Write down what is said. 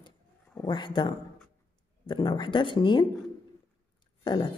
واحدة درنا واحدة، اثنين، ثلاثة.